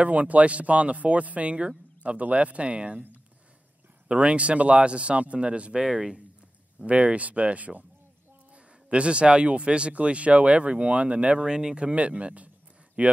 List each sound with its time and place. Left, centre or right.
0.0 s speech: right
4.1 s speech: right
6.9 s speech: right